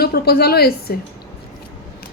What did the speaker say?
প্রপোজালও এসছে।